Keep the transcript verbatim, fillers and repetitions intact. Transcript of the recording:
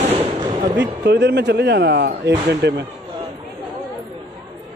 अभी थोड़ी देर में चले जाना, एक घंटे में।